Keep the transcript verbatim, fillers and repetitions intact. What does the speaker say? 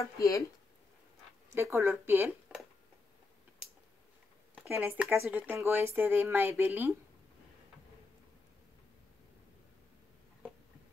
Piel, de color piel, que en este caso yo tengo este de Maybelline.